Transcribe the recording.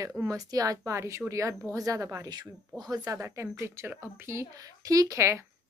उमस थी। आज बारिश हो रही है और बहुत ज़्यादा बारिश हुई, बहुत ज़्यादा। टेम्परेचर अभी ठीक है।